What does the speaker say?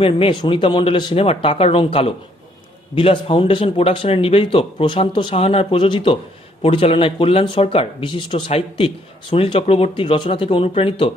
মেয়ে সুনিতা মণ্ডলের সিনেমা টাকার রং কালো। বিলাস ফাউন্ডেশন প্রোডাকশনের নিবেদিত প্রশান্ত সাহানার প্রযোজিত, পরিচালনায় কল্যাণ সরকার, বিশিষ্ট সাহিত্যিক সুনীল চক্রবর্তীর রচনা থেকে অনুপ্রাণিত।